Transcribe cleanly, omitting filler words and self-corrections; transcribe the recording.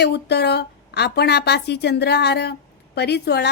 Uttar आपणापासी Chandrahar, परिचोळा.